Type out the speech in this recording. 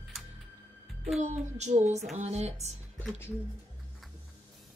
Little jewels on it.